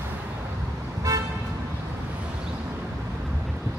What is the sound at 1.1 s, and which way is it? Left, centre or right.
Toot, right.